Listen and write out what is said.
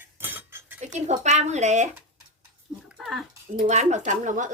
ไปกินข้าวปลามื้อใด ป้า มื้อวานบักสำเรามา